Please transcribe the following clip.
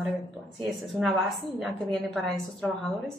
Eventual. Sí, esa es una base ya que viene para estos trabajadores.